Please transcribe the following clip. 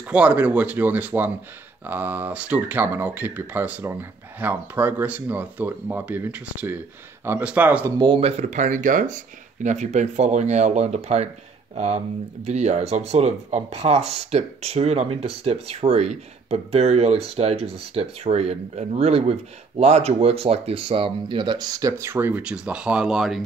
Quite a bit of work to do on this one still to come, and I'll keep you posted on how I'm progressing. I thought it might be of interest to you. As far as the Moore method of painting goes, you know, if you've been following our Learn to Paint videos, I'm past step 2 and I'm into step 3, but very early stages of step 3. And really with larger works like this, you know, that step 3, which is the highlighting,